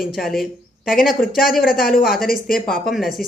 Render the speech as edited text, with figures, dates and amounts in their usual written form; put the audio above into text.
తగిన కృత్యాది వ్రతాలు ఆచరిస్తే పాపం నశిస్తుంది.